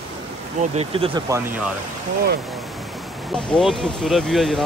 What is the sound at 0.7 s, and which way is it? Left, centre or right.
Speech, centre.